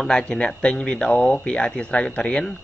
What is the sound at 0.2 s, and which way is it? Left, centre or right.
Speech, centre.